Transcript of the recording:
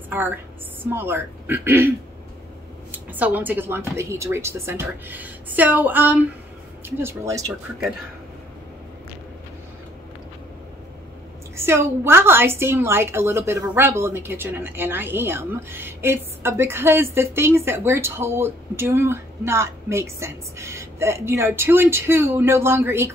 Are smaller. So it won't take as long for the heat to reach the center. So I just realized you're crooked. So while I seem like a little bit of a rebel in the kitchen, and I am, it's because the things that we're told do not make sense. That, you know, 2 and 2 no longer equal.